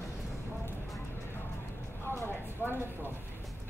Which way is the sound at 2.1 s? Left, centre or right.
Left.